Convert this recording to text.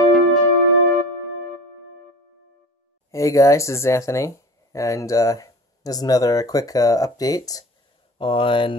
Hey guys, this is Anthony, and this is another quick update on